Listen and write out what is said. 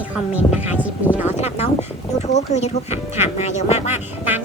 คอมเมนต์นะคะคลิปนี้เนาะสำหรับน้อง YouTube คือ YouTube ถามมาเยอะมากว่าร้าน